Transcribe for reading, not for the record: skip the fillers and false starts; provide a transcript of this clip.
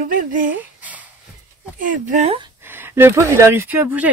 Bébé. Eh ben, le pauvre, il arrive plus à bouger.